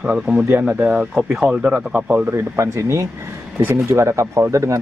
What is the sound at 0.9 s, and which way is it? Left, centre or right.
Speech, centre.